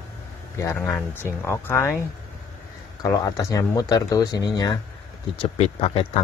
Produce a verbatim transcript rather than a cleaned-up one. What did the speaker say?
Biar ngancing, oke. Kalau atasnya muter tuh sininya dijepit pakai tangan.